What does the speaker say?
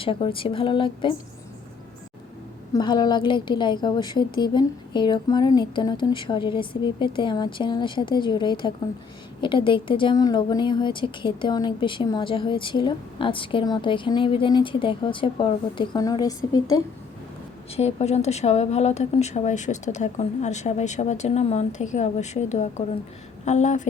আশা করছি ভালো লাগবে। ভালো লাগলে একটি লাইক অবশ্যই দিবেন। এইরকম আরও নিত্য নতুন সহজ রেসিপি পেতে আমার চ্যানেলের সাথে জুড়েই থাকুন। এটা দেখতে যেমন লোভনীয় হয়েছে, খেতে অনেক বেশি মজা হয়েছিল। আজকের মতো এখানেই বিদায় নিচ্ছি। দেখা হচ্ছে পরবর্তী কোনো রেসিপিতে। সেই পর্যন্ত সবাই ভালো থাকুন, সবাই সুস্থ থাকুন, আর সবাই সবার জন্য মন থেকে অবশ্যই দোয়া করুন। আল্লাহ হাফেজ।